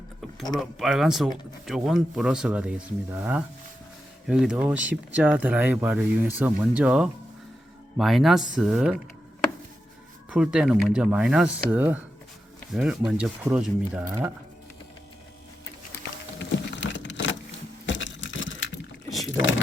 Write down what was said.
빨간색 쪽은 플러스가 되겠습니다. 여기도 십자 드라이버를 이용해서 먼저 마이너스 풀 때는 먼저 마이너스를 먼저 풀어줍니다. 시동을.